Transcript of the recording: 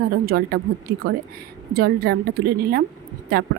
কারণ জলটা ভর্তি করে জল ড্রামটা তুলে নিলাম। তারপর।